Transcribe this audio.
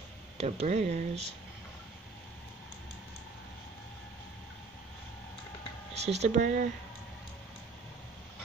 The burners. Is this the burner?